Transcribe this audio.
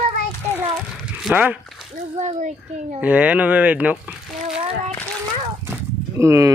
ఏ నువ్వే పెట్టినావు.